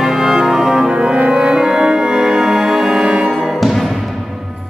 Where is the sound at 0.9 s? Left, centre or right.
Right.